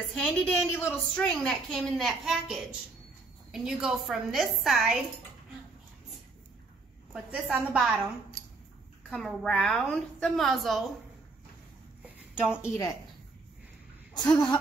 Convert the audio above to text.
This handy dandy little string that came in that package. And you go from this side, put this on the bottom, come around the muzzle, don't eat it, to the